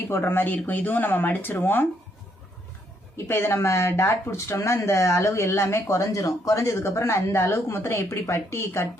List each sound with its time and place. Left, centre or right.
0.1 s speech: left
3.2 s speech: left